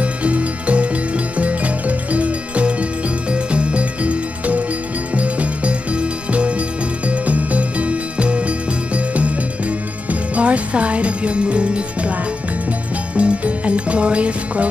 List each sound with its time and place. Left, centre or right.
0.0 s music: right
10.3 s music: right
13.1 s music: right